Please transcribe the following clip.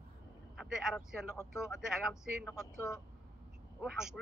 Hadday Arabsiyo noqoto, hadday Agaabsiyo noqoto, waxaan ku.